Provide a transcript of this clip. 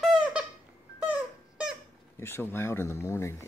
You're so loud in the morning.